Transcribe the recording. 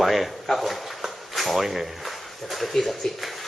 ไหม ครับผม อ๋อนี่ เป็นที่ศักดิ์สิทธิ์